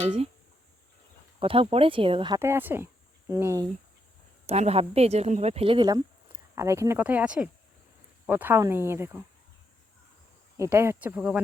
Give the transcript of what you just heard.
এই যে কোথাও পড়েছে, হাতে আছে নেই। তোমার ভাববে যেরকমভাবে ফেলে দিলাম, আর এখানে কোথায় আছে? কোথাও নেই। এ দেখো, এটাই হচ্ছে ভগবান।